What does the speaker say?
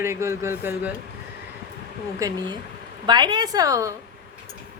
গোল গোল গোল গোল মুখে নিয়ে বাইরে এসো।